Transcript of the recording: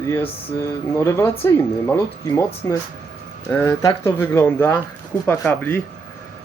Jest no, rewelacyjny, malutki, mocny. Tak to wygląda. Kupa kabli.